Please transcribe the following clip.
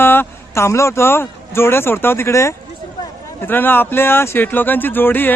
थांबलो होतो, जोड्या सोडतो तिकडे. मित्रांनो, आपल्या शेठ लोकांची जोडी आहे.